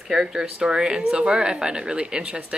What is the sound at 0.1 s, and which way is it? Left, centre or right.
Speech, centre.